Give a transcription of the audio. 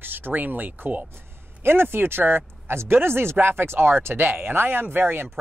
Extremely cool. In the future, as good as these graphics are today, and I am very impressed.